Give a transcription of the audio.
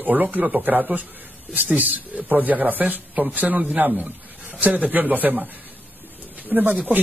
Ολόκληρο το κράτος στις προδιαγραφές των ξένων δυνάμεων. Ξέρετε ποιο είναι το θέμα; Πνευματικός.